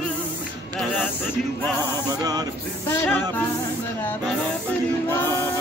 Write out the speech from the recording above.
Ba-da-ba-doo-wah, ba-da-da-boom, ba-da-ba-doo-wah.